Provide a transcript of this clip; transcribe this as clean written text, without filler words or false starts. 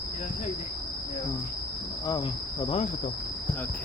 계단 쉬어 이제. 아, 나도 화장실 갔다 올게. 오케이.